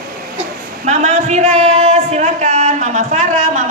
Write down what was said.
Mama Fira, silakan. Mama Farah, Mama.